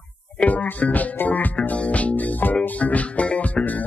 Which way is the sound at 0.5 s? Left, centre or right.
Left.